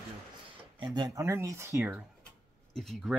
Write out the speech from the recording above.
And then underneath here, if you grab